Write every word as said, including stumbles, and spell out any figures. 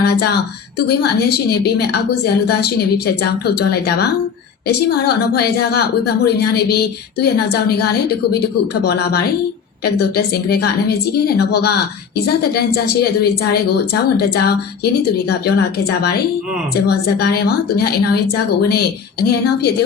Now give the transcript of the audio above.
တာကြောင့်သူ့ဘေးမှာအမြဲရှိနေပေးမဲ့အားကိုးစရာလူသားရှိနေပြီဖြစ်ကြောင်းထုတ်ပြောလိုက်တာပါ။လက်ရှိမှာတော့နော်ဖော်ရဲ့ကြားကဝေဖန်မှုတွေများနေပြီးသူ့ရဲ့နောက်ကြောင်းတွေကလည်းတစ်ခုပြီးတစ်ခုထွက်ပေါ်လာပါတယ်။တက္ကသိုလ်တက်စဉ်ကတည်းကနာမည်ကြီးခဲ့တဲ့နော်ဖော်ကရည်းစားသက်တမ်းကြာရှည်တဲ့သူတွေကြားထဲကိုကြားဝင်တတ်ကြောင်းရင်းနှီးသူတွေကပြောလာခဲ့ကြပါတယ်။ကျမော်ဇက်ကားထဲမှာသူများအိမ်ထောင်ရေးကြားကိုဝင်နေအငယ်အနောက်ဖြစ်